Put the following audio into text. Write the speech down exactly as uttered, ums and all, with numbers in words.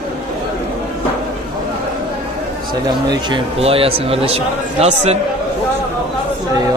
Selamünaleyküm. Kolay gelsin kardeşim. Nasılsın? Eyvallah.